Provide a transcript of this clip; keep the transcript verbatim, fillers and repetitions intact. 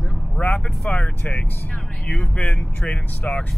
Rapid fire takes. You've been trading stocks.